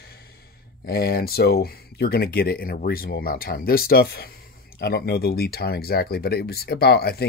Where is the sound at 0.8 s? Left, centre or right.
Left.